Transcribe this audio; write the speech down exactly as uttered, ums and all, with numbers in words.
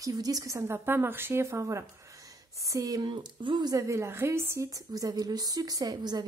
qui vous disent que ça ne va pas marcher, enfin voilà. C'est vous, vous avez la réussite, vous avez le succès, vous avez